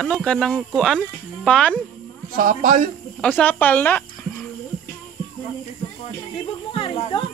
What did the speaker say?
Ano kanang kuan? Pan? Sapal. O sapal na. Libog mo nga rito.